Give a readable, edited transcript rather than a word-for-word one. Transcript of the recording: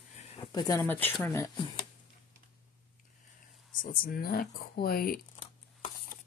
But then I'm going to trim it. So it's not quite.